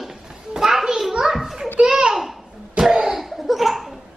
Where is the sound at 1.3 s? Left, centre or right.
Centre.